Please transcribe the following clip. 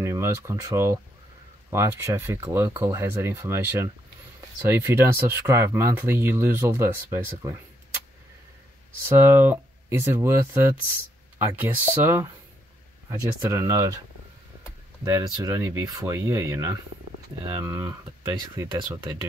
Remote control, live traffic, local hazard information. So if you don't subscribe monthly, you lose all this basically. So is it worth it? I guess so. I just didn't know that it would only be for a year, you know. But basically that's what they do.